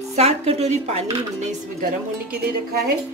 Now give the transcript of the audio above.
7 कटोरी पानी हमने इसमें गर्म होने के लिए रखा है।